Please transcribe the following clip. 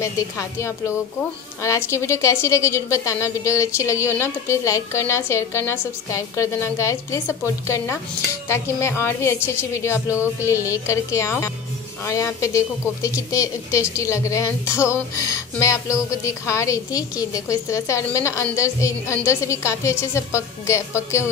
मैं दिखाती हूँ आप लोगों को। और आज की वीडियो कैसी लगी जरूर बताना। वीडियो अगर अच्छी लगी हो ना तो प्लीज़ लाइक करना, शेयर करना, सब्सक्राइब कर देना guys. Please support करना ताकि मैं और भी अच्छी अच्छी वीडियो आप लोगों के लिए ले करके आऊँ। और यहाँ पे देखो कोफ्ते कितने टेस्टी लग रहे हैं। तो मैं आप लोगों को दिखा रही थी कि देखो इस तरह से। और मैं ना अंदर से भी काफ़ी अच्छे से पके हुए।